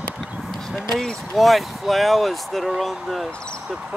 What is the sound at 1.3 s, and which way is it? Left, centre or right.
Speech, centre.